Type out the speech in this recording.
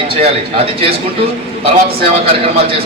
చేయాలి. అది చేసుకుంటూ తర్వాత సేవా కార్యక్రమాలు.